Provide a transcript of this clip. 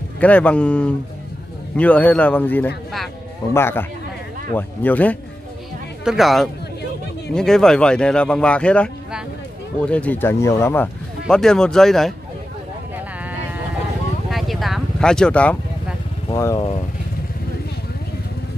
Cái này bằng nhựa hay là bằng gì này? Bạc. Bằng bạc à? Ui, nhiều thế. Tất cả những cái vảy vảy này là bằng bạc hết á? Vâng. Ô, thế thì chả nhiều lắm à. Bao tiền một dây này? Đây là 2,8 triệu. 2,8 triệu. Vâng. Wow.